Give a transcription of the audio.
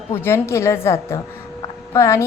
पूजन केलं जातं. आणि.